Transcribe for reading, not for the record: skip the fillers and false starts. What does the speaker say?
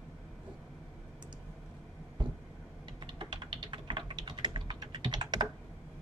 (no speech)